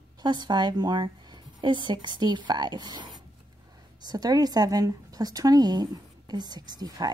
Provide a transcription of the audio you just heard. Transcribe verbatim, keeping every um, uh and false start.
plus five more is sixty-five. So thirty-seven plus twenty-eight is sixty-five.